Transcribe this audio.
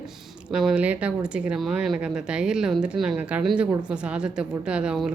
நான் கொஞ்சம் லேட்டாக குடிச்சிக்கிறேம்மா, எனக்கு அந்த தயிரில் வந்துட்டு நாங்கள் கடைஞ்சி கொடுப்போம் சாதத்தை போட்டு, அது அவங்களுக்கு.